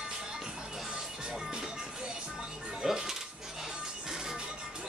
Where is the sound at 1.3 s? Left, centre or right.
Centre.